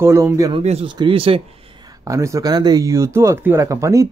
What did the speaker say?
Colombiano. No olviden suscribirse a nuestro canal de YouTube, activa la campanita.